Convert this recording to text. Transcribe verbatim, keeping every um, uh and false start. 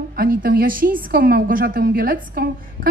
Anitę Jasińską, Małgorzatę Bielecką,